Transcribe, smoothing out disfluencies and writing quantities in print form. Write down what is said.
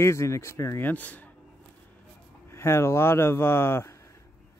Amazing experience. Had a lot of